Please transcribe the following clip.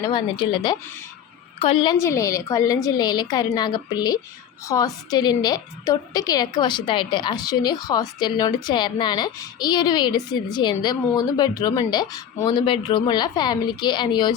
വന്നിട്ടുള്ളത്. കൊല്ലം ജില്ലയിലെ കരുനാഗപ്പള്ളി ഹോസ്റ്റലിന്റെ തൊട്ട് കിഴക്ക് വശത്തായിട്ട് അശ്വിനി ഹോസ്റ്റലിനോട് ചേർന്നാണ് ഈ ഒരു വീട് സ്ഥിതി ചെയ്യുന്നത്. 3 ബെഡ്റൂമുണ്ട്. 3 ബെഡ്റൂമുള്ള ഫാമിലിക്ക് അനുയോജ്യ.